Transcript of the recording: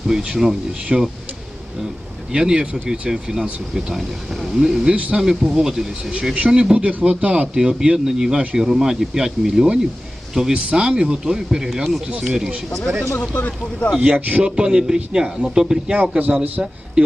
Відповідь, шановні, що я не є фахівцем в фінансових питаннях. Ви ж самі погодилися, що якщо не буде хватати об'єднаній вашій громаді 5 мільйонів, то ви самі готові переглянути своє рішення. Ми будемо за то відповідати. Якщо то не брехня, ну то брехня оказалася. І